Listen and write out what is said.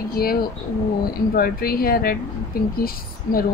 ये वो एम्ब्रॉयडरी है, red pinkish maroon.